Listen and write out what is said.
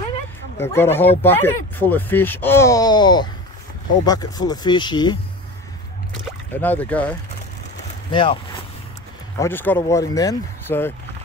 They've got a whole bucket full of fish. Oh, whole bucket full of fish here. They know the go. Now, I just got a whiting then, so.